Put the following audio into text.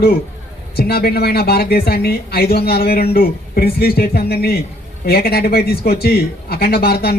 చిన్న భిన్నమైన భారతదేశాన్ని 562 ప్రిన్స్లీ స్టేట్స్ అందరినీ ఏకతాటిపై తీసుకొచ్చి అఖండ భారతాన్ని.